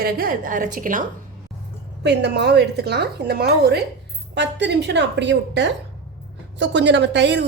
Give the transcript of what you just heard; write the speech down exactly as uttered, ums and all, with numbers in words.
பிறகு அது அரைச்சிக்கலாம். இப்போ இந்த மாவு எடுத்துக்கலாம். இந்த மாவு ஒரு பத்து நிமிஷம் நான் அப்படியே விட்டேன். ஸோ கொஞ்சம் நம்ம தயிர்.